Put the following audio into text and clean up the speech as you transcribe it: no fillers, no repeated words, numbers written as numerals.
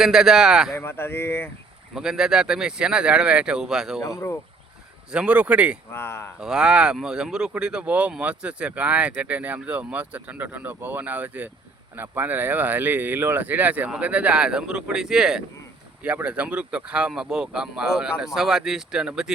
મગન દાદા. જય માતાજી. મગન દાદા, તમે શેના ઝાડવા હેઠળ ઊભા છો? જમરૂ. જમરૂખડી. વાહ. વાહ, જમરૂખડી તો બહુ મસ્ત છે, કાંઈ ઘટે નહીં. આમ જો મસ્ત ઠંડો ઠંડો પવન આવે છે અને પાંદડા એવા હલી હિલોળા સીડ્યા છે. મગન દાદા, આ જમરૂખડી છે એ આપણે જમરૂખ તો ખાવામાં બહુ કામમાં આવે અને કામમાં. સ્વાદિષ્ટ અને બધી.